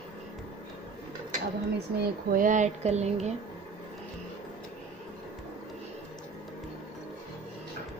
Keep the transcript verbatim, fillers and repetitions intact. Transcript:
अब हम इसमें ये खोया ऐड कर लेंगे।